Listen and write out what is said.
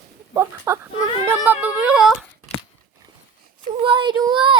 ช่วยด้วย